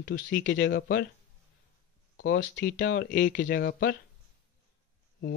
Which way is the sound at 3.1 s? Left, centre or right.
Left.